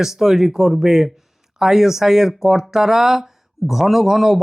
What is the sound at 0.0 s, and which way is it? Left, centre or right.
A man's voice, centre.